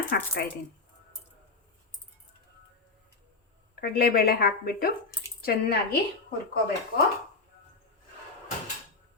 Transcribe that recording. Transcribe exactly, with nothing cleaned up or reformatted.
ಹಾಕ್ತಾಯಿದ್ದೀನಿ. ಕಡಲೆಬೇಳೆ ಹಾಕಿಬಿಟ್ಟು ಚೆನ್ನಾಗಿ ಹುರ್ಕೋಬೇಕು.